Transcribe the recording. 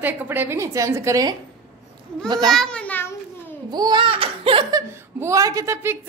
कपड़े भी नहीं चेंज करें। बता। बुआ बनाऊं। बुआ, बुआ की तो पिक्चर।